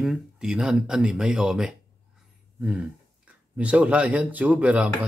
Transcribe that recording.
Tihna a ni mai awm e. Mizo hla hian chu beram.